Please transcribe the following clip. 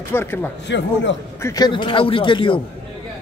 تبارك الله. شيخ منى. كي كانت الحوليه اليوم؟